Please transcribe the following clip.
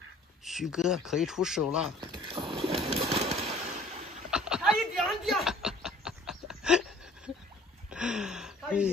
徐哥可以出手了。差一点点。差一。